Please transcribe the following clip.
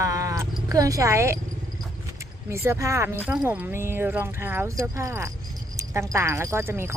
เครื่องใช้ มีเสื้อผ้า มีผ้าห่ม มีรองเท้าเสื้อผ้า ต่างๆ แล้วก็จะมีของ